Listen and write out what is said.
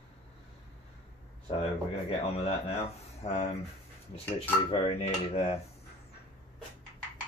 So we're going to get on with that now. It's literally very nearly there.